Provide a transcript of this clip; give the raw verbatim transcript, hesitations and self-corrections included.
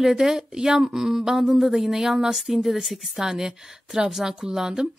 De yan bandında da yine yan lastiğinde de sekiz tane trabzan kullandım.